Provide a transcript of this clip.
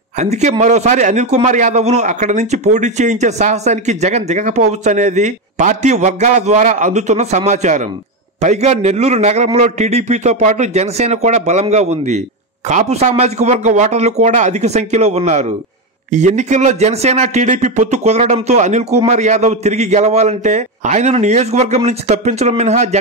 అందుకే మరోసారి అనిల్ కుమార్ యాదవ్ను అక్కడి నుంచి పోటీ చేయించే సాహసానికి జగన్ దిగకపోవచ్చనేది పార్టీ వర్గాల ద్వారా అందుతున్న సమాచారం. పైగా నెల్లూరు నగరంలో టీడీపీతో పాటు జనసేన కూడా బలంగా ఉంది. కాపు సామాజిక వర్గ ఓటర్లు కూడా అధిక సంఖ్యలో ఉన్నారు. ఈ ఎన్నికల్లో జనసేన టీడీపీ పొత్తు కుదరడంతో అనిల్ కుమార్ యాదవ్ తిరిగి గెలవాలంటే ఆయనను నియోజకవర్గం నుంచి తప్పించడం మినహా.